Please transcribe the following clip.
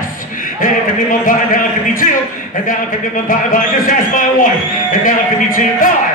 And 51 5, now 52, and now 51 5, 5, just ask my wife. And now 52 5.